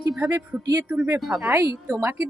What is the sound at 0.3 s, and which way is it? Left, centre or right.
Speech, right.